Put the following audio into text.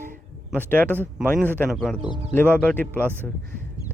Mastitis -3.2، لیوایبلٹی plus.